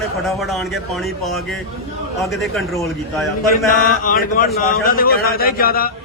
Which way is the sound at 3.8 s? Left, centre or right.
Left.